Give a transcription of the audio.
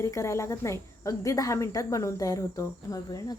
करायला लागत नाही, अगदी 10 मिनिटात बनवून तयार होतो. मग वेळ न.